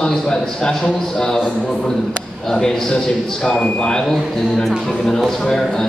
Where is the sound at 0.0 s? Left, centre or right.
Centre.